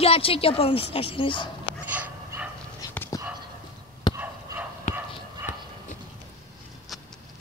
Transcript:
Gerçek yapalım isterseniz.